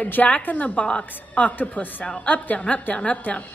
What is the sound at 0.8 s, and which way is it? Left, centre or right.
Speech, left.